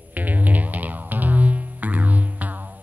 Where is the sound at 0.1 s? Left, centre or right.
Right.